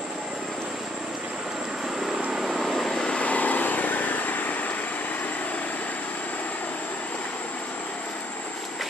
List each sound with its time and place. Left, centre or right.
2.3 s vehicle: centre
2.6 s vehicle: centre
3.2 s vehicle: left